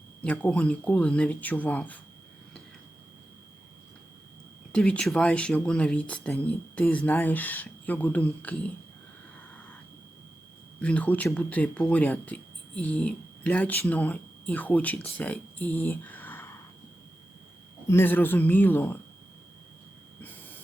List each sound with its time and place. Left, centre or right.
0.3 s speech: centre
4.7 s speech: centre
10.8 s speech: centre
17.8 s speech: left
20.2 s a sound: left